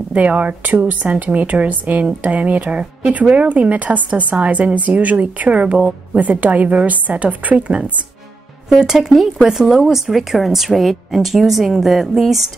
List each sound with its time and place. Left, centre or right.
0.1 s speech: right
8.6 s speech: centre